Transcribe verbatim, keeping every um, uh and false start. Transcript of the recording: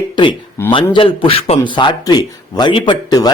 மஞ்சள் புஷ்பம் சாற்றி வழிபட்டு.